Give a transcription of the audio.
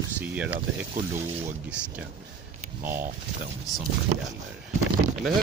Producerade ekologiska maten som gäller. Eller hur?